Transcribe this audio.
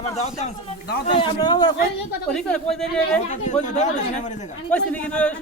আমরা কই কই।